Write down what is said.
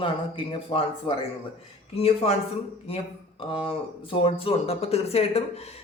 എന്നാണ് king of wands പറയുന്നത്. King of വാൺസും king of സോൾട്സും ഉണ്ട്. അപ്പോൾ തീർച്ചയായിട്ടും